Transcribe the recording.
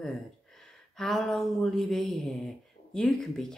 How long will you be here? You can be